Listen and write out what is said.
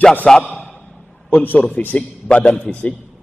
Jasad, unsur fisik, badan fisik.